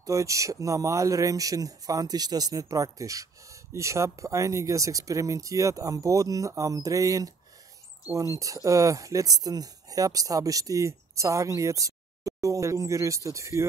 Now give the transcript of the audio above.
Deutsch Normalrähmchen fand ich das nicht praktisch. Ich habe einiges experimentiert am Boden, am Drehen und letzten Herbst habe ich die Zargen jetzt umgerüstet für.